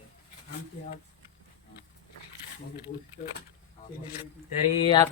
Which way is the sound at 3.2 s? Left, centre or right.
Left.